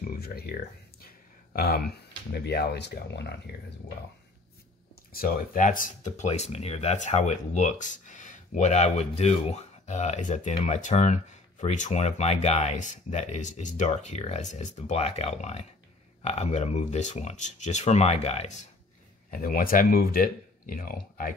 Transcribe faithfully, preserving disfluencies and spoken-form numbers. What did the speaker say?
Moves right here. Um, maybe Allie's got one on here as well. So if that's the placement here, that's how it looks. What I would do uh, is at the end of my turn, for each one of my guys that is, is dark here, as, as the black outline, I, I'm gonna move this once, just for my guys. And then once I moved it, you know, I